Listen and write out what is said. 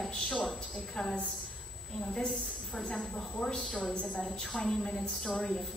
Short because, you know, this, for example, the horse story is about a 20-minute story of